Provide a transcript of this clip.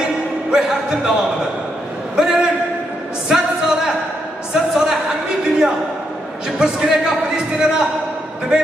Wê her tim devam bibe. Binêrin 100 sale, 100 sale hemî dünya ji pirsgirêka Filistînê re dibe.